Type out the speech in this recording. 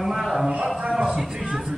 Mala, man godt tage noget som.